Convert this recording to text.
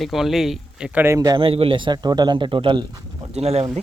Only ఎక్కడ ఏం damage కూడా లేదు సార్. టోటల్ అంటే టోటల్ ఒరిజినలే ఉంది.